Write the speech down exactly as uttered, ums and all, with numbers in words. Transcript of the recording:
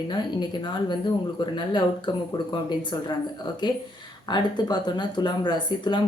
இன்றைக்கி நாள் வந்து உங்களுக்கு ஒரு நல்ல அவுட்கம் கொடுக்கும் அப்படின்னு சொல்கிறாங்க. ஓகே, அடுத்து பார்த்தோன்னா துலாம் ராசி. துலாம்.